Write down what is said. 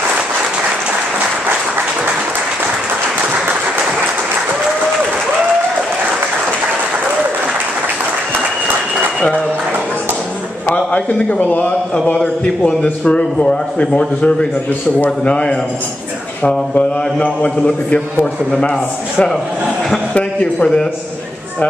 I can think of a lot of other people in this room who are actually more deserving of this award than I am, but I'm not one to look a gift horse in the mouth. So thank you for this.